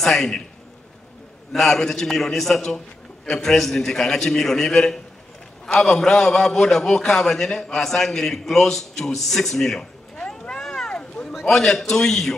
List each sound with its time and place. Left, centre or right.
0.0 s a man's voice: centre
1.5 s a man's voice: centre
10.1 s a sound: centre
11.3 s a man's voice: centre